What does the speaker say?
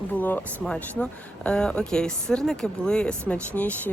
Було смачно. Окей, сирники були смачніші.